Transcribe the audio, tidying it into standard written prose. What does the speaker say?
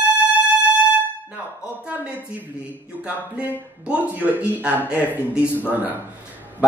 Now, alternatively, you can play both your E and F in this manner.